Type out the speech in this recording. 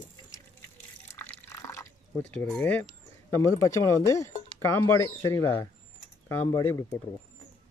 ஊற்றிட்ட பிறகு நம்ம வந்து பச்சை மிளகா வந்து காம்பாடே, சரிங்களா, காம்பாடே இப்படி போட்டுருவோம்.